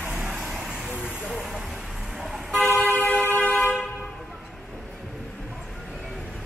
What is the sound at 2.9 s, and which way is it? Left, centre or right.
Train, left.